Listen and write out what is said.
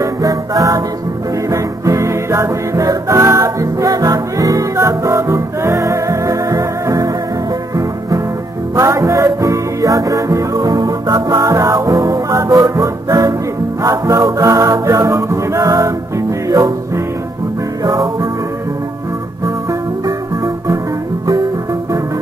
Tempestades de mentiras e verdades que na vida todos têm. Mas perdi a grande luta para uma dor constante, a saudade alucinante que eu sinto de alguém.